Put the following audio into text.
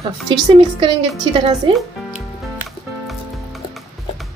अब फिर से मिक्स करेंगे अच्छी तरह से।